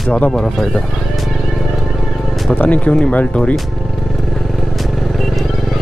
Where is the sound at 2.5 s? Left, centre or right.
Left.